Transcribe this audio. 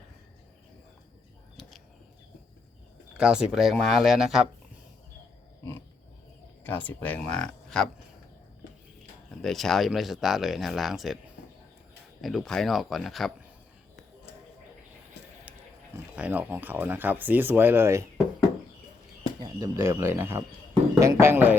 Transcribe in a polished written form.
90 แรงม้าแล้วนะครับ 90 แรงม้าครับ แต่เช้ายังไม่ได้สตาร์ทเลยนะล้างเสร็จ ให้ดูภายนอกก่อนนะครับ ภายนอกของเขานะครับ สีสวยเลย เนี่ยเดิมๆเลยนะครับ แป้งๆเลย